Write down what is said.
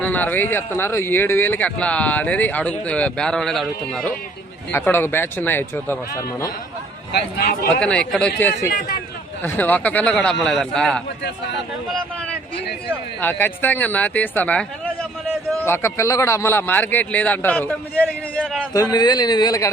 6,500 చెప్తున్నారు, 7,000కి అట్లా అనేది బేరం అనేది అడుగుతున్నారు. అక్కడ ఒక బ్యాచ్ ఉన్నాయి, చూద్దాం ఒకసారి మనం. ఓకేనా? ఇక్కడ వచ్చేసి ఒక పిల్ల కూడా అమ్మలేదంట. ఖచ్చితంగా నా తీస్తానా, ఒక పిల్ల కూడా అమ్మలా, మార్కెట్ లేదంటారు. 9,000 8,000.